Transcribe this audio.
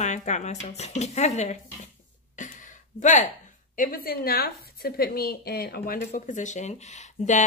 I got myself together. But it was enough to put me in a wonderful position that